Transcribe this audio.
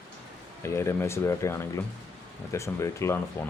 5000 mAh battery ആണെങ്കിലും അത്യാവശ്യം വെയിറ്റുള്ളതാണ് phone.